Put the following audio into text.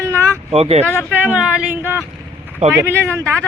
Okay. Subscriber ఇంకా 5 millions.